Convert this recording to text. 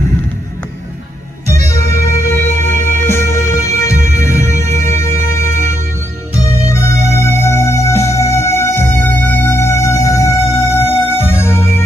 (no speech)